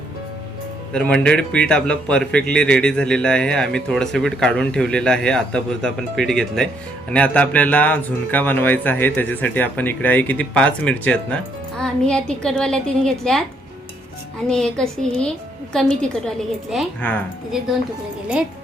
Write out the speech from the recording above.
तर मंडळी, पीठ आपलं परफेक्टली रेडी झालेलं आहे. आम्ही थोडंसं पीठ काढून ठेवलेलं आहे, आतापुरतं आपण पीठ घेतलं आहे. आणि आता आपल्याला झुणका बनवायचा आहे. त्याच्यासाठी आपण इकडे आहे किती, 5 मिरची आहेत ना? हा, मी या तिखटवाल्या 3 घेतल्यात आणि हे कशी ही कमी तिखटवाले घेतले आहे. त्याचे 2 तुकडे केलेत.